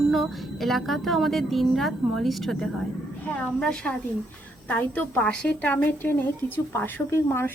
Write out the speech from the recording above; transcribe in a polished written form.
এলাকাতেও আমাদের দিনরাত মলিস্ট হতে হয়। হ্যাঁ, আমরা স্বাধীন, তাই তো বাসে, ট্রামে, ট্রেনে কিছু পাশবিক মানুষ।